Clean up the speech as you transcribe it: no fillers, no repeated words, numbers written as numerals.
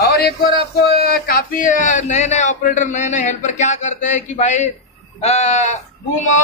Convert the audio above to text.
और एक और आपको काफी नए नए ऑपरेटर, नए नए हेल्पर क्या करते हैं कि भाई बूम।